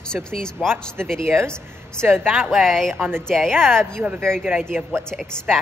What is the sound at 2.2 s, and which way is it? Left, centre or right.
Speech, centre.